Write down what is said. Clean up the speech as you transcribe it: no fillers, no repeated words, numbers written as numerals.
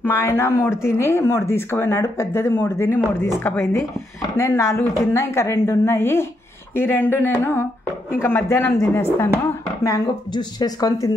మా ఆయన 3 తిని 3 తీసుకుపోయినాడు, పెద్దది 3 తిని 3 తీసుకుపోయింది. నేను 4 తిన్నా, ఇంకా 2 ఉన్నాయి. ఈ 2 నేను ఇంకా మధ్యాహ్నం తినేస్తాను. మ్యాంగో జ్యూస్ చేసుకొని తిందాం.